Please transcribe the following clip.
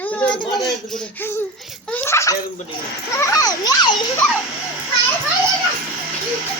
Photo எடுத்து கொடு. ஏதும் பண்ணிக்கலாம்.